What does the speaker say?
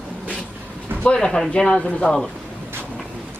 Buyurun efendim, cenazemizi alalım.